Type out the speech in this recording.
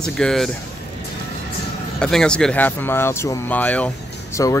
I think that's a good half a mile to a mile. So we're